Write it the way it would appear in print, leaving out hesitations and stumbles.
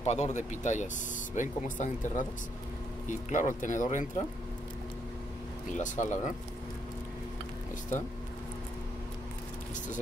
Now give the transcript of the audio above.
Tapador de pitayas. ¿Ven cómo están enterradas? Y claro, el tenedor entra y las jala, ¿verdad? Ahí está. Este es